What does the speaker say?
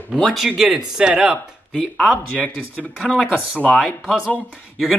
Once you get it set up, the object is to be kind of like a slide puzzle. You're going